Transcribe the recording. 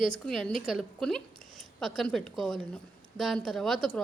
చేసుకుని అన్నీ కలుపుకుని పక్కన పెట్టుకోవాలను. దాని తర్వాత.